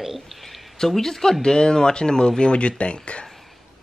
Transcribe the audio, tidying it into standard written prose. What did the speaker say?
So we just got done watching the movie, and what'd you think?